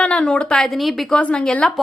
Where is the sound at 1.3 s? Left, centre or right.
Left.